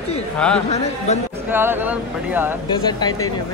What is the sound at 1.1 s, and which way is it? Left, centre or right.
Speech, left.